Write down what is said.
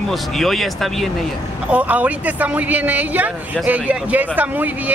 Y hoy ya está bien ella. Ahorita está muy bien ella, ya está muy bien.